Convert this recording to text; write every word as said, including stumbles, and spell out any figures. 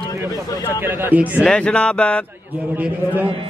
ले जनाब।